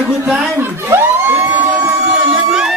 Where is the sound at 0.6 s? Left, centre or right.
Right.